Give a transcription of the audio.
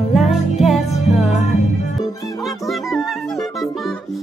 Life gets hard.